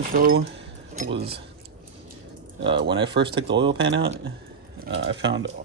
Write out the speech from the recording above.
Show was when I first took the oil pan out, I found